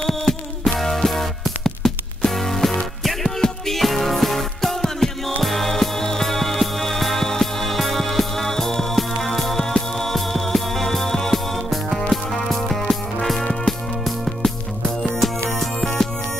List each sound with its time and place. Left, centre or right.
0.0 s music: centre
13.4 s music: centre
14.0 s music: centre
15.6 s music: centre